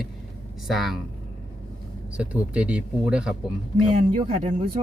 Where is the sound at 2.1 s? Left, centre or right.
Centre.